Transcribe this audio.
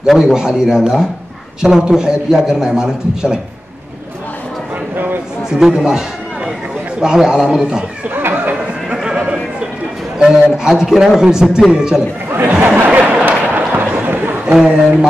Gabayga waxaa la yidhaahdaa shalay horta waxay yaa garanaya maalinta shalay 8-da Maash waxa bay calaamad u tahay. Xaaji Keenaan wuxuu yidhi sabti shalay.